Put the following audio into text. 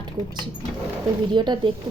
করছি। তো ভিডিওটা দেখতে।